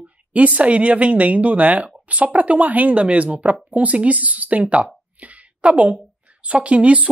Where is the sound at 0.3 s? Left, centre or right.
Right.